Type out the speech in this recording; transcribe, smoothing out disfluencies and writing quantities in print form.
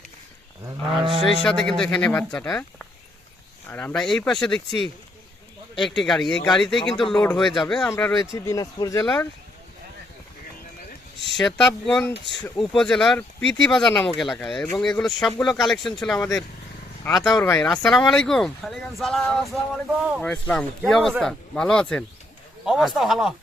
আর সেই সাথে কিন্তু এখানে বাচ্চাটা। আর আমরা এই পাশে দেখছি একটি গাড়ি, এই গাড়িতেই কিন্তু লোড হয়ে যাবে। আমরা রয়েছি দিনাজপুর জেলার সেতাবগঞ্জ উপজেলার প্রীতিবাজার নামক এলাকায় এবং এগুলো সবগুলো কালেকশন ছিল আমাদের আতাউর ভাইয়ের। আসসালামু আলাইকুম। ওয়ালাইকুম সালাম, আসসালামু আলাইকুম। ইসলাম, কি অবস্থা? ভালো আছেন? অবস্থা ভালো।